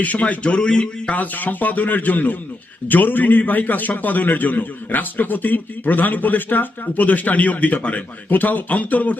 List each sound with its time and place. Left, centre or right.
0.0 s a man's voice: left